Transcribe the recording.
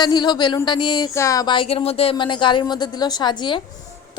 নিল, বেলুনটা নিয়ে বাইকের মধ্যে মানে গাড়ির মধ্যে দিল সাজিয়ে।